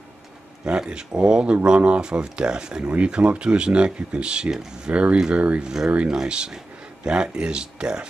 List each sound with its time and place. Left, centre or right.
0.7 s speech: right
5.3 s speech: right
5.6 s speech: centre